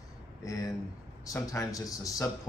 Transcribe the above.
And sometimes it's a sub.